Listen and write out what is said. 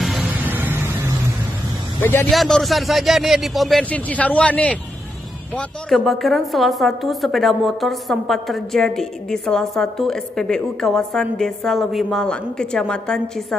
Kejadian barusan saja nih di pom bensin Cisarua nih. Kebakaran salah satu sepeda motor sempat terjadi di salah satu SPBU kawasan Desa Leuwimalang, Kecamatan Cisarua.